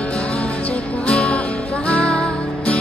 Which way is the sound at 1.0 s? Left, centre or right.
Centre.